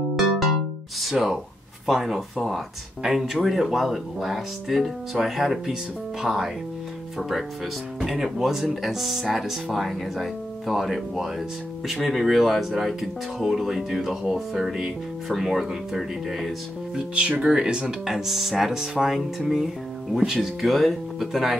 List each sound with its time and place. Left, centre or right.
1.1 s speech: centre
16.9 s speech: right; by 21.5 s centre